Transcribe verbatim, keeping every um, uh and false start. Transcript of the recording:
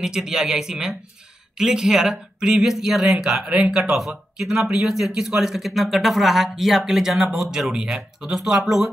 नीचे दिया गया इसी में click here previous year rank का rank cut off, कितना प्रीवियस ईयर किस कॉलेज का कितना कट ऑफ रहा है, ये आपके लिए जानना बहुत जरूरी है। तो दोस्तों आप लोग।